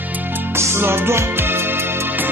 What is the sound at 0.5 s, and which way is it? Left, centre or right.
Music, right.